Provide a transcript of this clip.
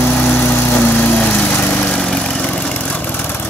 (no speech)